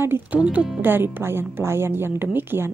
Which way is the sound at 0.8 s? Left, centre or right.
Right.